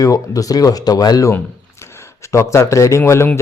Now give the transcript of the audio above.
दुसरी गोष्ट, व्हॉल्यूम. स्टॉकचा ट्रेडिंग व्हॉल्यूम.